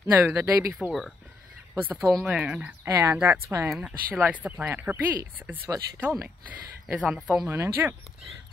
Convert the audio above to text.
No, the day before was the full moon, and that's when she likes to plant her peas, is what she told me, is on the full moon in June.